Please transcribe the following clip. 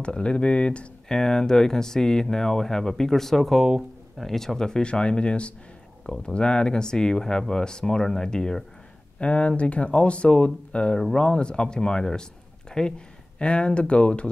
A little bit, and you can see now we have a bigger circle each of the fisheye images. Go to that, you can see we have a smaller nadir. And you can also run the optimizers, okay, and go to